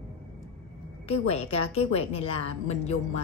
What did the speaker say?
Cái quẹt này là mình dùng.